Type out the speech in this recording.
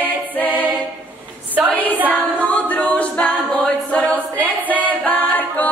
Stojí za mnou družba, môj coro strece.